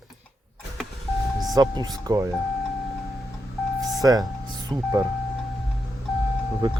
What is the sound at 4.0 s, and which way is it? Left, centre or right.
Speech, centre.